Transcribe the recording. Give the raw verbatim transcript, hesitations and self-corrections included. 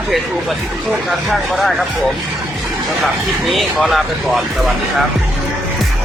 เพจอูประสิทธิโชคการช่างก็ได้ครับผม สำหรับคลิปนี้ขอลาไปก่อนสวัสดีครับ